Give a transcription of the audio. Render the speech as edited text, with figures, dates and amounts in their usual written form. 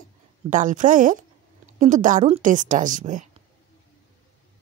ডাল ফ্রাইয়ের কিন্তু দারুণ টেস্ট আসবে।